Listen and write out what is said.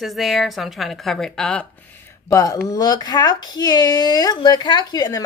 Is there, so I'm trying to cover it up. But look how cute. Look how cute. And then